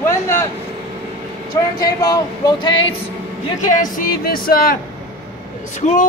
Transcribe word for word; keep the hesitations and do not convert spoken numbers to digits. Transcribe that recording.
When the turntable rotates, you can see this uh, screw.